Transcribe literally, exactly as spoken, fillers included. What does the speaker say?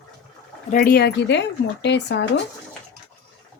ರೆಡಿಯಾಗಿದೆ ಮೊಟ್ಟೆ ಸಾರು.